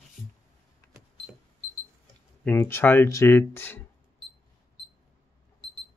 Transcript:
Being charged.